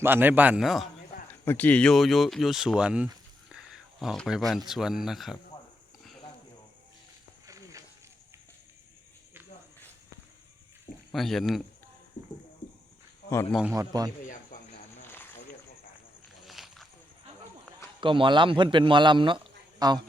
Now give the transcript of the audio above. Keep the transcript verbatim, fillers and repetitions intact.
บ้านในบ้านเนาะเมื่อกี้อยู่อยู่อยู่สวน ออกไปบ้านสวนนะครับ มาเห็นหอดหมองหอดบอน ก็หมอลำเพิ่นเป็นหมอลำเนาะเอา